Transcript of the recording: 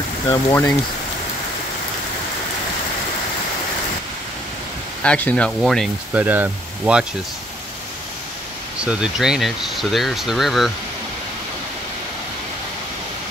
Warnings. Actually, not warnings, but watches. So the drainage, so there's the river.